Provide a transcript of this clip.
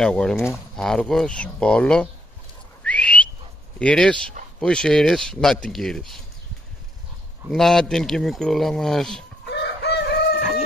Αγόρι μου, Άργος, Πόλο, Ίρις, πού είσαι Ίρις; Να την και Ίρις. Να την και η μικρούλα μας.